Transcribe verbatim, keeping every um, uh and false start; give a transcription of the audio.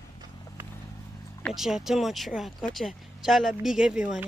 Watch out, too much rock. Watch out. Charlie big everyone.